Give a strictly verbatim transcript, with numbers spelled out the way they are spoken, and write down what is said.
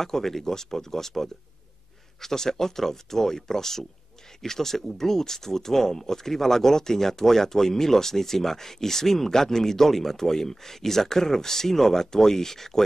Tako veli Gospod, Gospod, što se otrov tvoj prosu i što se u bludstvu tvom otkrivala golotinja tvoja tvojim milosnicima i svim gadnim idolima tvojim, i za krv sinova tvojih koje